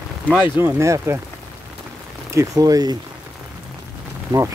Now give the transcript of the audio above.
Mais uma meta que foi mostrada.